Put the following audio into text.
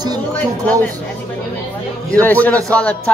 Too close. You should have called a.